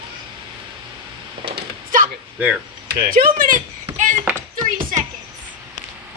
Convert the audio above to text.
Stop. Okay. There. Okay. 2 minutes and 3 seconds.